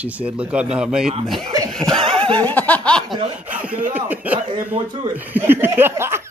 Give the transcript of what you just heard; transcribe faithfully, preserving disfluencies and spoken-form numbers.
She said, look under her maiden name. I tell it, I tell it all. I add more to it.